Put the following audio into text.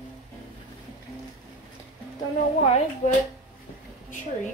Don't know why, but cherry.